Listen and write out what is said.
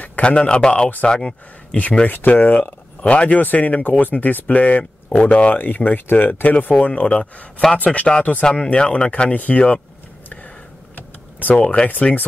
Kann dann aber auch sagen, ich möchte Radio sehen in dem großen Display oder ich möchte Telefon oder Fahrzeugstatus haben, ja, und dann kann ich hier so rechts, links.